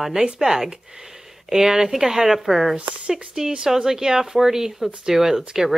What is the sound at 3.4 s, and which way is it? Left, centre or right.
Speech, right.